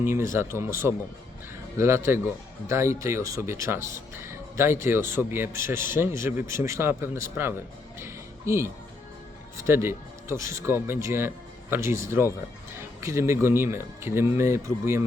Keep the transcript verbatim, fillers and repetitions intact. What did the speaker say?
Gonimy za tą osobą. Dlatego daj tej osobie czas. Daj tej osobie przestrzeń, żeby przemyślała pewne sprawy. I wtedy to wszystko będzie bardziej zdrowe. Kiedy my gonimy, kiedy my próbujemy